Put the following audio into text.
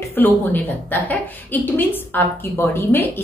Flow होने लगता है, it means आपकी बॉडी में।